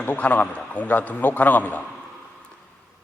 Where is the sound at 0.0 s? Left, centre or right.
Left.